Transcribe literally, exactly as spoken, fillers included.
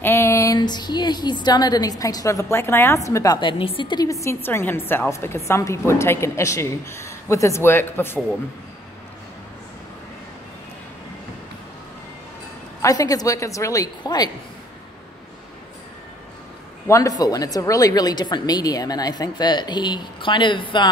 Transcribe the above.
And here he's done it and he's painted over black. And I asked him about that, and he said that he was censoring himself because some people had taken issue with his work before. I think his work is really quite wonderful, and it's a really, really different medium. And I think that he kind of... Um,